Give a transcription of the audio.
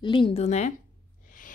Lindo, né?